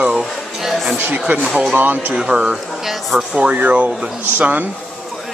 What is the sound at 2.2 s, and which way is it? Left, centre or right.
Speech, right.